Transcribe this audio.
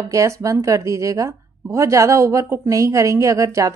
अब गैस बंद कर दीजिएगा। बहुत ज़्यादा ओवर कुक नहीं करेंगे, अगर ज़्यादा।